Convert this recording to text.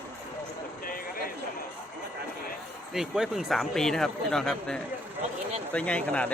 นี่กล้วยเพิ่ง3 ปีนะครับพี่น้องครับเนี่ย ได้ง่ายขนาด